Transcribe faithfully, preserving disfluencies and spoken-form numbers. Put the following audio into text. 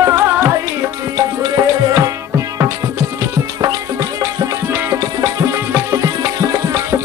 آئي ٿي گهري.